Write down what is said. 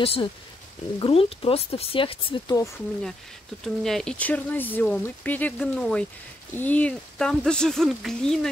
Конечно, грунт просто всех цветов у меня. Тут у меня и чернозем, и перегной, и там даже вон глина.